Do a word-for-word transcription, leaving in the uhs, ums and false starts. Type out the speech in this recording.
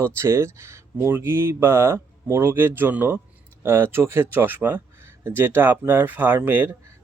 হচ্ছে মুরগি বা মোরগের জন্য চোখের চশমা, যেটা আপনার ফার্মের।